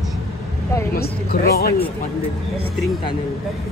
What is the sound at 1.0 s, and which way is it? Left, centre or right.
Speech, left.